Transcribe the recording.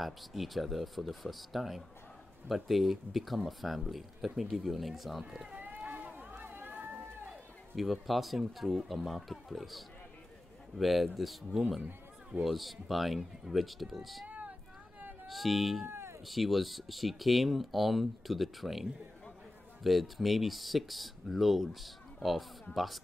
Each other for the first time, but they become a family. Let me give you an example. We were passing through a marketplace where this woman was buying vegetables. She came on to the train with maybe 6 loads of baskets.